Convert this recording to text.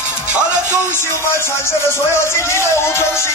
好的，恭喜我们场上的所有晋级队伍，恭喜。